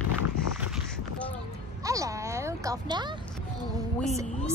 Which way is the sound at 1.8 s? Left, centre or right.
Centre.